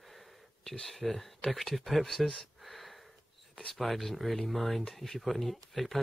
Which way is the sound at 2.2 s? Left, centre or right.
Centre.